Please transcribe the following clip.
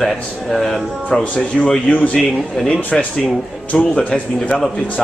That process, you are using an interesting tool that has been developed in